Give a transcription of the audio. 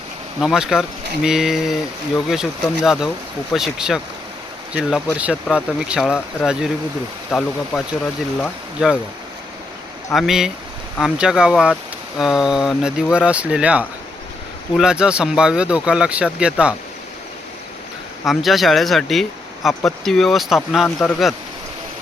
नमस्कार, मी योगेश उत्तम जाधव, उपशिक्षक, जिल्हा परिषद प्राथमिक शाळा, राजुरी बुद्रुक, तालुका पाचोरा, जिल्हा जळगाव. आम्ही आमच्या गावात नदीवर असलेल्या पुलाचा संभाव्य धोका लक्षात घेता आमच्या शाळेसाठी आपत्ती व्यवस्थापनाअंतर्गत.